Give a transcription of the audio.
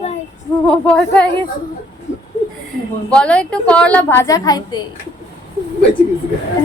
ভয় পেয়ে গেছে। বলো একটু করলা ভাজা খাইতে। বেঁচে গেছি।